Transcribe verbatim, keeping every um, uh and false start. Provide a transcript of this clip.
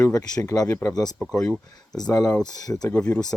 W jakiejś enklawie, prawda, spokoju, z dala od tego wirusa.